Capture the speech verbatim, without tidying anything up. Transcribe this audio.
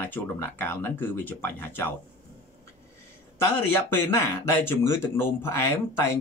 ចូលដំណាក់កាលហ្នឹង គឺវាជាបញ្ហាចោត។ តើរយៈពេលណាដែលជំងឺទឹកនោមផ្អែមតែង